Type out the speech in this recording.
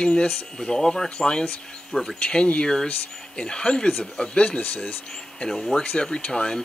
This with all of our clients for over 10 years in hundreds of businesses, and it works every time.